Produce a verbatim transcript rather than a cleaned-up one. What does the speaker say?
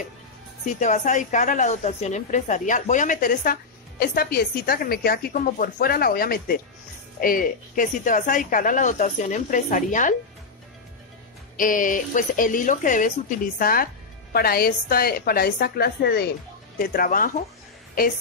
Si te vas a dedicar a la dotación empresarial, voy a meter esta, esta piecita que me queda aquí como por fuera, la voy a meter. Eh, que si te vas a dedicar a la dotación empresarial, eh, pues el hilo que debes utilizar para esta, para esta clase de, de trabajo es